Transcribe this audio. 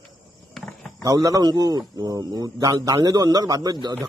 राहुल दादा, उनको डालने दो अंदर, बाद में।